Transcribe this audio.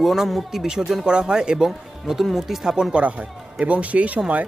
পুরনো মূর্তি বিসর্জন করা হয় এবং নতুন মূর্তি স্থাপন করা হয় এবং সেই সময়।